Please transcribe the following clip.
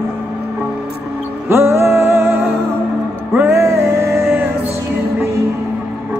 Love, rescue me.